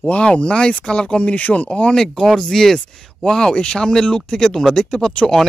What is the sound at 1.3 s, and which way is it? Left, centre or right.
Speech, left.